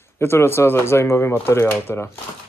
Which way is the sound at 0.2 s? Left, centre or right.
Left.